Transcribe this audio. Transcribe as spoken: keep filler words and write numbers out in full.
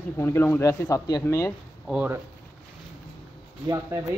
Chiffon की long dresses आती है इसमें। और ये आता है भाई।